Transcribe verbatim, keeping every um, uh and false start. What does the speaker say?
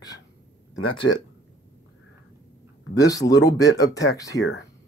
And that's it. This little bit of text here.